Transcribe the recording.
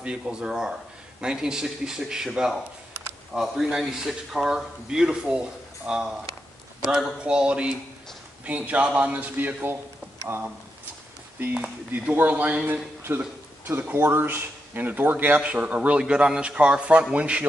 Vehicles there are. 1966 Chevelle, 396 car, beautiful driver quality paint job on this vehicle. The door alignment to the quarters and the door gaps are really good on this car. Front windshield.